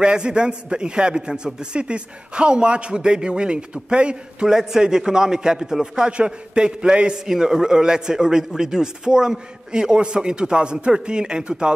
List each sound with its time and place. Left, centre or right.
0.0 s a man's voice: right